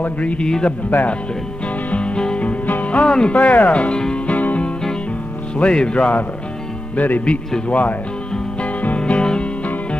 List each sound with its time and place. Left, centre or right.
0.0 s speech: left
0.4 s speech: left
0.9 s speech: left
1.9 s music: left
2.6 s music: left
3.1 s speech: left
3.3 s speech: left
3.9 s music: left
4.3 s music: left
5.6 s speech: left
7.0 s speech: left
8.9 s music: left